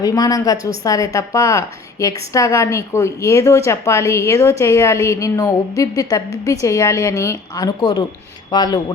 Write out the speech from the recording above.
అభిమానంగా చూస్తారే తప్ప ఎక్స్ట్రాగా నీకు ఏదో చెప్పాలి, ఏదో చేయాలి, నిన్ను ఉబ్బిబ్బి తబ్బిబ్బి చేయాలి అని అనుకోరు వాళ్ళు.